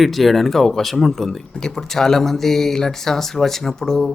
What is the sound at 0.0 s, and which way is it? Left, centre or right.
Speech, centre.